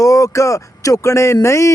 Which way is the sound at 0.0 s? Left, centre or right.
Left.